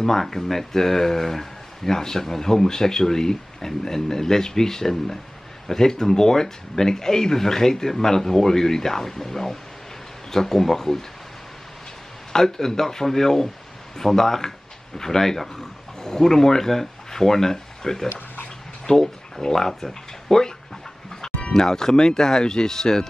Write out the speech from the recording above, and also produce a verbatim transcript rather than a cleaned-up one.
Maken met, uh, ja, zeg maar, homoseksueel en, en lesbisch. En het heeft een woord, ben ik even vergeten, maar dat horen jullie dadelijk nog wel. Dus dat komt wel goed. Uit een dag van Wil, vandaag vrijdag. Goedemorgen, Voorne Putten. Tot later. Hoi! Nou, het gemeentehuis is uh,